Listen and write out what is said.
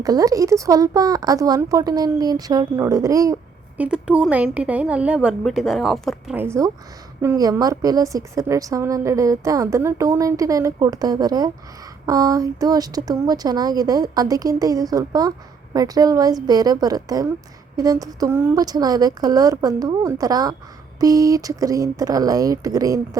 Colour ಇದು ಸ್ವಲ್ಪ. ಅದು 149 ಏನು ಶರ್ಟ್ ನೋಡಿದ್ರಿ, ಇದು 299. ಅಲ್ಲೇ ಬರೆದ್ಬಿಟ್ಟಿದ್ದಾರೆ ಆಫರ್ ಪ್ರೈಸು. ನಿಮ್ಗೆ MRP ಎಲ್ಲ 600, 700 ಇರುತ್ತೆ. ಅದನ್ನು 299ಗೆ ಕೊಡ್ತಾಯಿದ್ದಾರೆ. ಇದು ಅಷ್ಟೇ, ತುಂಬ ಚೆನ್ನಾಗಿದೆ. ಅದಕ್ಕಿಂತ ಇದು ಸ್ವಲ್ಪ ಮೆಟೀರಿಯಲ್ ವೈಸ್ ಬೇರೆ ಬರುತ್ತೆ. ಇದಂತೂ ತುಂಬ ಚೆನ್ನಾಗಿದೆ. ಕಲರ್ ಬಂದು ಒಂಥರ ಪೀಚ್ ಗ್ರೀನ್ ಥರ, ಲೈಟ್ ಗ್ರೀನ್ ಥರ.